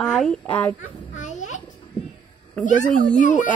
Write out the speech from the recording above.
I at, जैसे you.